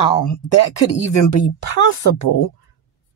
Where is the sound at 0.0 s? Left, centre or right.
Left.